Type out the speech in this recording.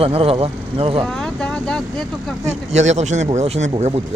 Міража, да? Міража. Да, де то кафе таке? Я там ще не був, я там ще не був, я буду.